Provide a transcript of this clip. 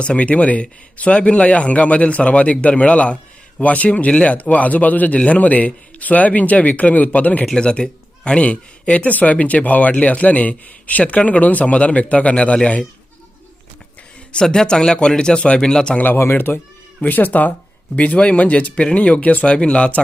समितीमध्ये सोयाबीनला या हंगामातील सर्वाधिक दर मिळाला. वाशिम जिल्ह्यात व आजूबाजूच्या जिल्ह्यांमध्ये सोयाबीनच्या विक्रमी उत्पादन घेतले जाते आणि येथे सोयाबीनचे भाव वाढले असल्याने शेतकऱ्यांकडून समाधान व्यक्त करण्यात आले आहे. सध्या चांगल्या क्वालिटीच्या सोयाबीनला चांगला भाव मिळतोय. विशेषतः बिजवाई म्हणजेच पेरणीयोग्य सोयाबीनला.